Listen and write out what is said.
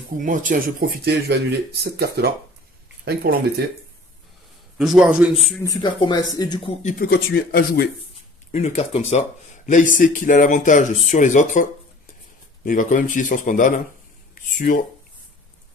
Du coup, moi, tiens, je vais profiter, je vais annuler cette carte-là. Rien que pour l'embêter. Le joueur a joué une super promesse et du coup, il peut continuer à jouer une carte comme ça. Là, il sait qu'il a l'avantage sur les autres. Mais il va quand même utiliser son scandale, hein, sur.